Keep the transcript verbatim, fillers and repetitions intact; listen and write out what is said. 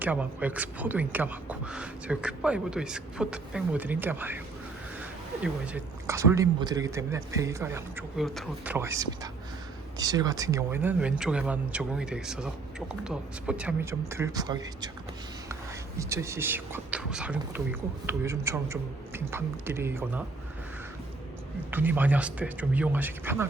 인기가 많고 엑스포도 인기가 많고 저희 큐파이브도 이 스포트백 모델 인기가 많아요. 이거 이제 가솔린 모델이기 때문에 배기가 양쪽으로 들어, 들어가 있습니다. 디젤 같은 경우에는 왼쪽에만 적용이 되어 있어서 조금 더 스포티함이 좀 덜 부각이 되어 있죠. 이천 씨씨 쿼트로 사륜구동이고 또 요즘처럼 좀 빙판길이거나 눈이 많이 왔을 때 좀 이용하시기 편하게.